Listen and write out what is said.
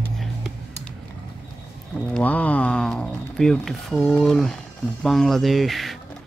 Wow, beautiful Bangladesh.